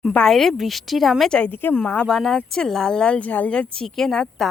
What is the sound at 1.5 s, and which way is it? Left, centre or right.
Speech, left.